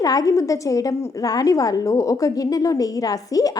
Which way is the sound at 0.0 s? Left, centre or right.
Left.